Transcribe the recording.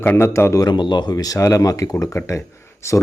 കണ്ണെത്താ ദൂരം അള്ളാഹു വിശാലമാക്കി കൊടുക്കട്ടെ.